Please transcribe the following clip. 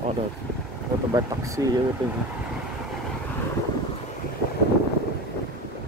Ada motorbike taksi ya katanya.